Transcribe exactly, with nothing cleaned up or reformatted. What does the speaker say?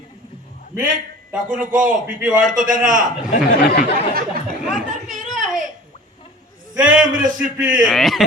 मीठ टाकू नको, बीपी वाढतो त्यांना. हा तर पेरू आहे. Same recipe.